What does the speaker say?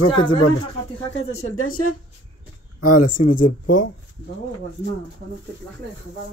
זרוק את זה אין לך חתיכה כזה של דשא? לשים את זה פה? ברור, אז מה, אתה לא תתלכלך, חבל.